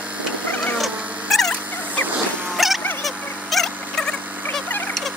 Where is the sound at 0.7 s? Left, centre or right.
Centre.